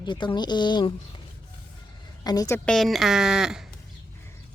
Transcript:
อยู่ตรงนี้เอง อันนี้จะเป็น